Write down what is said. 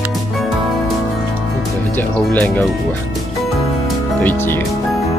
呢度係隻好靚嘅湖啊，對住嘅。